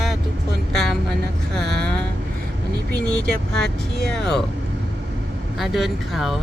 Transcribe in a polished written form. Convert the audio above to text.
ทุกคนตามมานะคะ วันนี้พี่นี้จะพาเที่ยว พาเดินเขา